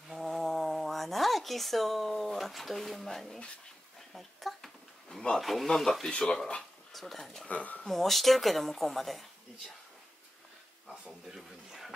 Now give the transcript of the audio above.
もう穴開きそう、あっという間に。まあいっか。まあどんなんだって一緒だから。そうだよね。もう押してるけど向こうまで。いいじゃん、遊んでる分には。